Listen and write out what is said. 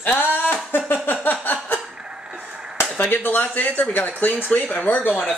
If I give the last answer, we got a clean sweep, and we're going to